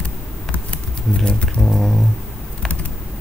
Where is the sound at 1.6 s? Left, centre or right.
Centre.